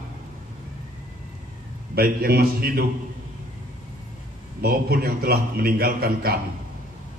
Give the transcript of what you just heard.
Baik yang masih hidup maupun yang telah meninggalkan kami.